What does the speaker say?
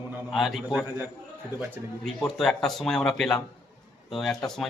আর report দেখা যাক খেতে পারছি নাকি। রিপোর্ট তো একটার সময় আমরা পেলাম, তো একটার সময়।